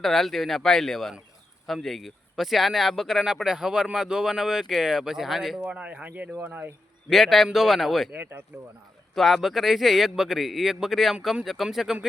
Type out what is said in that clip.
હાલતી હોય ને પાઈ લેવાનું, સમજાઈ ગયું. પછી આને આ બકરાને આપણે સવારમાં દોવાના હોય કે પછી સાંજે? દોવાના હોય, સાંજે દોવાના હોય. બે ટાઈમ દોવાના હોય. બે ટાઈમ દોવાના આવે. તો આ બકરી છે એક બકરી, એ એક બકરી આમ કમસે કમ.